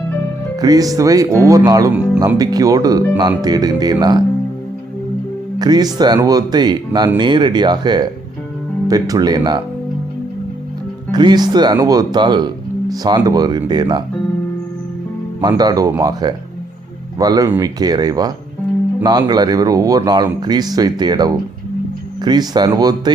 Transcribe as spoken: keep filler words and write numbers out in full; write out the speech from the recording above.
கிறிஸ்துவை ஒவ்வொரு நாளும் நம்பிக்கையோடு நான் தேடுகின்றேனா? கிறிஸ்து அனுபவத்தை நான் நேரடியாக பெற்றுள்ளேனா? கிறிஸ்து அனுபவத்தால் சான்று பகர்கின்றேனா? மன்றாடுவோமாக. வல்லமைமிக்க இறைவா, நாங்கள் அனைவரும் ஒவ்வொரு நாளும் கிறிஸ்துவை தேடவும் கிறிஸ்து அனுபவத்தை.